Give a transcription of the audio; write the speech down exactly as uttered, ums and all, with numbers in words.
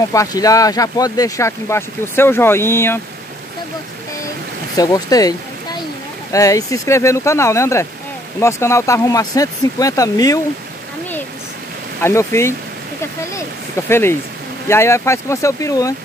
Compartilhar, já pode deixar aqui embaixo aqui o seu joinha. Seu gostei. O seu gostei. É isso aí, né? É, e se inscrever no canal, né, André? É. O nosso canal tá rumo a cento e cinquenta mil amigos. Aí meu filho fica feliz. Fica feliz. Uhum. E aí faz com o seu peru, né?